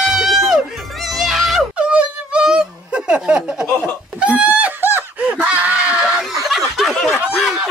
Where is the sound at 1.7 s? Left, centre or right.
Centre.